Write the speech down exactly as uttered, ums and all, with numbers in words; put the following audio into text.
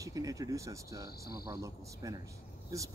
She can introduce us to some of our local spinners. This is